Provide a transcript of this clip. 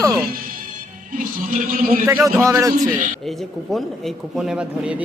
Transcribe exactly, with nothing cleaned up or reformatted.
মুখ থেকেও ধোঁয়া বেরোচ্ছে। এই যে কুপন, এই কুপন এবার ধরিয়ে।